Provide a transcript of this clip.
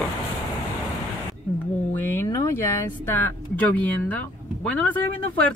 Bueno, ya está lloviendo. Bueno, no está lloviendo fuerte.